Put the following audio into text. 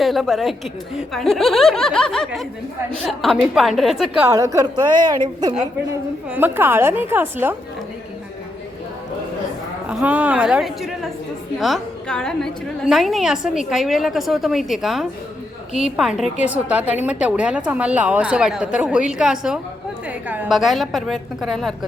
यायला बरं आहे की. आम्ही पांढऱ्याचं काळं करतोय आणि तुम्ही मग काळं नाही का असलं? हां, मला नॅचरल असतोच ना. हां? काळा नॅचरल. नाही, असं नाही. काही वेळेला कसं होतं माहिती आहे का, की पांढरे केस होतात आणि मग तेवढ्यालाच आम्हाला लावावं असं वाटतं, तर होईल का असं? होतंय काळा. बघायला प्रयत्न करायला हरकत.